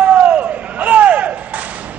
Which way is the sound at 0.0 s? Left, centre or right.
Right.